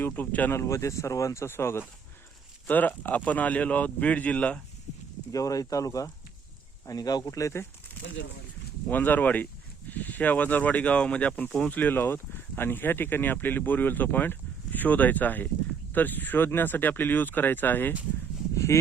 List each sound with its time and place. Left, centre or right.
0.0 s speech: left
0.5 s speech: left
2.6 s speech: left
5.3 s speech: left
6.8 s speech: left
7.3 s speech: left
8.9 s speech: left
18.5 s a sound: left